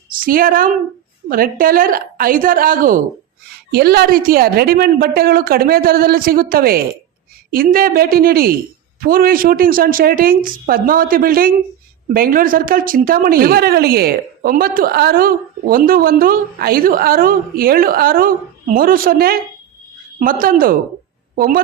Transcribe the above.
Siyaram, red Taylor, Hyder ಹಾಗೂ ಎಲ್ಲ ರೀತಿಯ ರೆಡಿಮೇಡ್ ಬಟ್ಟೆಗಳು ಕಡಿಮೆ ದರದಲ್ಲಿ ಸಿಗುತ್ತವೆ. ಇಂದೇ ಭೇಟಿ ನೀಡಿ. Purvi shootings and shirtings, Padmavati building, Bengaluru circle, Chintamani. ವಿವರಗಳಿಗೆ 9611567630, ಮತ್ತೊಂದು 9.